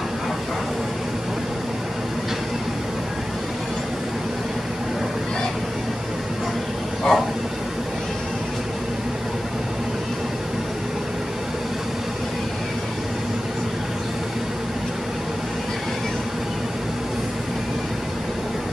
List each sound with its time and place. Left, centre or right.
7.1 s vehicle: centre